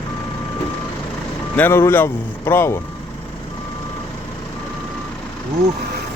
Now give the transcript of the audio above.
Наверно, руля вправо. Ух.